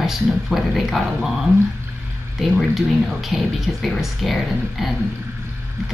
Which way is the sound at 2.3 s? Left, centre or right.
Centre.